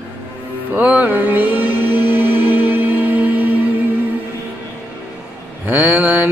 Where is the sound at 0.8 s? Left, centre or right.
Right.